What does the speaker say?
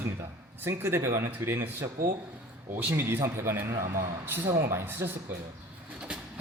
싱크대 배관은 드레인을 쓰셨고 50mm 이상 배관에는 아마 740을 많이 쓰셨을 거예요.